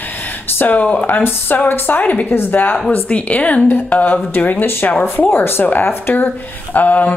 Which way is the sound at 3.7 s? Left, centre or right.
Left.